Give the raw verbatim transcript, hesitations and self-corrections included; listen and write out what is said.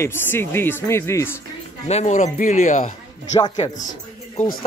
C Ds, M Ds, memorabilia, jackets, cool stuff.